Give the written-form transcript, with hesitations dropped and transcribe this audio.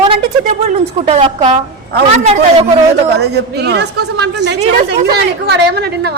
అంటే చిత్రపూరిలు ఉంచుకుంటది అక్క, మాట్లాడుతుంది ఒక రోజు. అదే చెప్తున్నా. వీడియోస్ కోసం అంటుండే, చెవులు తెంగినా నీకు వాడు ఏమన్నా?